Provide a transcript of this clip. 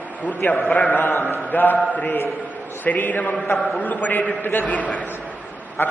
పూర్తి అవ్రణామి గాత్రే, శరీరం అంతా పుళ్ళు పడేటట్టుగా గీరి పారేస్తారు.